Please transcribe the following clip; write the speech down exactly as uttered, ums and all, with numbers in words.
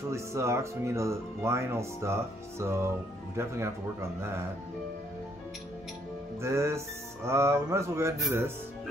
Really sucks. We need a Lynel stuff, so we're definitely gonna have to work on that. This, uh, we might as well go ahead and do this.